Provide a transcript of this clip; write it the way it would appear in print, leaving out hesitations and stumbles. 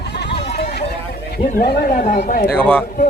ได้ก็พอ